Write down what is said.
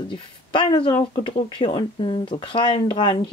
Die Beine sind auch gedruckt hier unten, so Krallen dran.